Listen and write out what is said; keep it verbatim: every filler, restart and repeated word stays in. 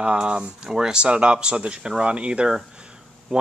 Um, and we're gonna set it up so that you can run either